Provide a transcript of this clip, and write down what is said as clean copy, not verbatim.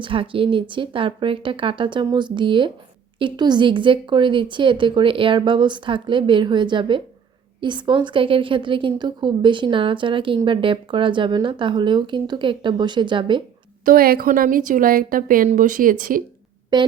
ঝাঁকিয়ে নিচ্ছি। তারপর একটা কাঁটা চামচ দিয়ে একটু জিগজ্যাগ করে দিচ্ছি, এতে করে এয়ার বাবলস থাকলে বের হয়ে যাবে। স্পঞ্জ কেকের ক্ষেত্রে কিন্তু খুব বেশি নাড়াচাড়া কিংবা ড্যাপ করা যাবে না, তাহলেও কিন্তু কেকটা বসে যাবে। তো এখন আমি চুলায় একটা প্যান বসিয়েছি। প্যান।